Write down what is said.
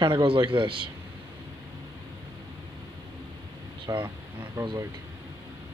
Kind of goes like this. So it goes like.